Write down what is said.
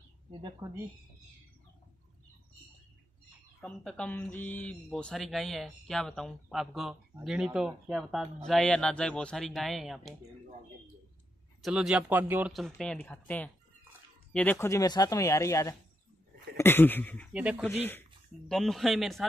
ये देखो जी, कम से कम जी बहुत सारी गायें हैं, क्या बताऊं आपको, गिनी तो क्या बता जाए या ना जाए, बहुत सारी गायें हैं यहाँ पे। चलो जी आपको आगे और चलते हैं, दिखाते हैं। ये देखो जी मेरे साथ में आ रही है आज। ये देखो जी दोनों गायें मेरे साथ।